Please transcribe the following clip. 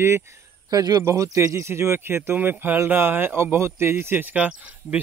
का जो है बहुत तेज़ी से जो है खेतों में फैल रहा है और बहुत तेज़ी से इसका।